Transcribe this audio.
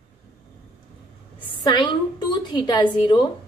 Sine 2 theta 0.